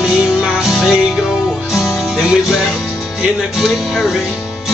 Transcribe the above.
Me my Faygo. Then we left in a quick hurry.